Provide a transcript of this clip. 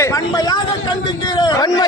வன்மையாக கண்டிக்கிறேன்.